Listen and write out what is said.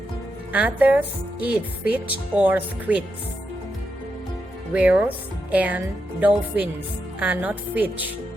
Others eat fish or squids. Whales and dolphins are not fish.